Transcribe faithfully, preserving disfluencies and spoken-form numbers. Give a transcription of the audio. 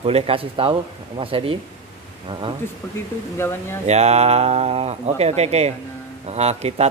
Boleh kasih tahu, Mas Edi? Uh-uh. Itu seperti itu tinjauannya. Ya, oke oke oke. Nah, kita.